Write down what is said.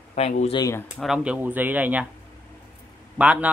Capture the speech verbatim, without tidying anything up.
Khoan Fuji nè, nó đóng chữ Fuji ở đây nha. Bát nó.